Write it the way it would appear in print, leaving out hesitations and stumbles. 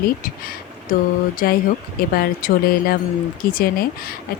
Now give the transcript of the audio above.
তো যাই হোক, এবার চলে এলাম কিচেনে।